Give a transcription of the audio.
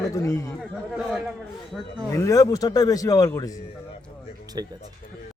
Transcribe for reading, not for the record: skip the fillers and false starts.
তো নিয়ে মেনলি বুস্টারটাই বেশি ব্যবহার করেছি। ঠিক আছে।